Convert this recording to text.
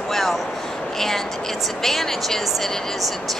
Well. And its advantage is that it is